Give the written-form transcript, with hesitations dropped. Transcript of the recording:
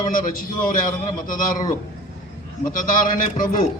ರಚಿಸುವವರು ಯಾರಂದ್ರೆ ಮತದಾರರು. ಮತದಾರನೇ ಪ್ರಭು.